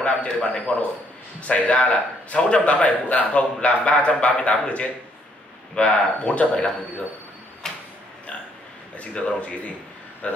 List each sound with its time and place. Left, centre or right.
0.0 s a man's voice: left
7.6 s a sound: centre
8.9 s a man's voice: left